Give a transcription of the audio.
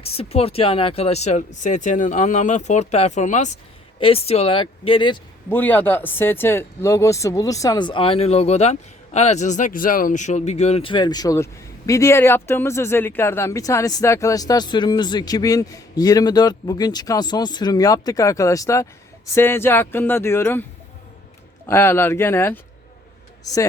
Sport yani arkadaşlar, ST'nin anlamı Ford Performance ST olarak gelir. Buraya da ST logosu bulursanız aynı logodan aracınızda güzel olmuş olur, bir görüntü vermiş olur. Bir diğer yaptığımız özelliklerden bir tanesi de arkadaşlar, sürümümüzü 2024 bugün çıkan son sürüm yaptık arkadaşlar. SC hakkında diyorum. Ayarlar genel.